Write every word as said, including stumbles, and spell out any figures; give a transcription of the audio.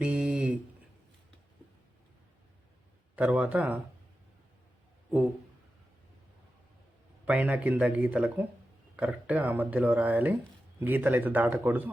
Tea తర్వాత ఉ. పైన కింద గీతలకు కరెక్ట్గా మధ్యలో రాయాలి. గీతలు అయితే దాటకూడదు.